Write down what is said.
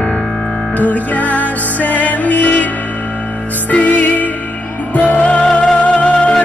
Το γιασεμί στην